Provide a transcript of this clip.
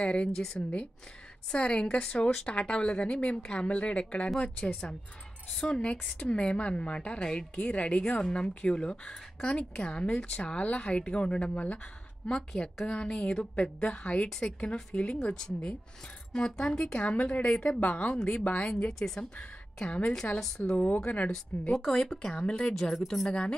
Arrange చేసింది. సరే, ఇంకా షో స్టార్ట్ అవ్వలేదని మేము క్యామెల్ రైడ్ ఎక్కడానికి వచ్చేసాం. సో నెక్స్ట్ మేము అనమాట రైడ్కి రెడీగా ఉన్నాం క్యూలో. కానీ క్యామెల్ చాలా హైట్గా ఉండడం వల్ల మాకు ఎక్కగానే ఏదో పెద్ద హైట్స్ ఎక్కిన ఫీలింగ్ వచ్చింది. మొత్తానికి క్యామెల్ రైడ్ అయితే బాగుంది, బాగా ఎంజాయ్ చేసాం. క్యామెల్ చాలా స్లోగా నడుస్తుంది. ఒకవైపు క్యామెల్ రైడ్ జరుగుతుండగానే.